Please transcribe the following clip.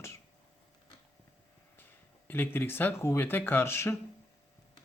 Elektriksel kuvvete karşı.